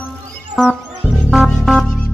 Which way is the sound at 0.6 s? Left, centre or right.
Centre.